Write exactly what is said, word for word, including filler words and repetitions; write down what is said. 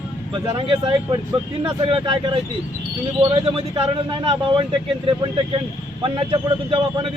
जरांगे साहेब पड- बघतील ना सगळं काय करायची. तुम्ही बोलायचं मध्ये कारणच नाही ना. बावन्न टक्के, त्रेपन्न टक्के, पन्नासच्या पुढे तुमच्या बापानं.